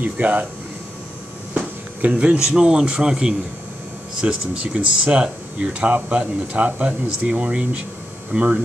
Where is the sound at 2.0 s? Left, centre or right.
Right.